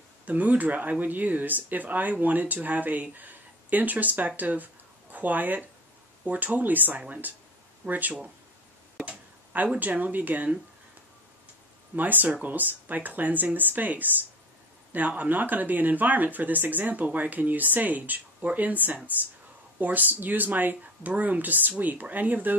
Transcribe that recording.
The mudra I would use if I wanted to have a introspective, quiet, or totally silent ritual. I would generally begin my circles by cleansing the space. Now, I'm not going to be in an environment for this example where I can use sage or incense or use my broom to sweep or any of those.